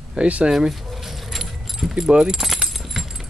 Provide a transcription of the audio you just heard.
Hey, Sammy. Hey, buddy.